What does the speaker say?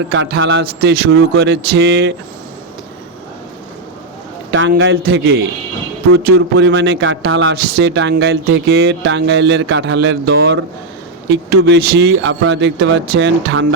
কাঁঠাল আসতে শুরু করেছে টাঙ্গাইল থেকে। প্রচুর পরিমাণে কাঁঠাল আসছে টাঙ্গাইল থেকে। টাঙ্গাইলের কাঁঠালের দর একটু বেশি। আপনারা দেখতে পাচ্ছেন ঠান্ডা।